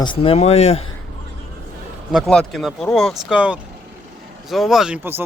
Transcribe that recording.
Нас немає. Накладки на порогах Скаут. Зауважень по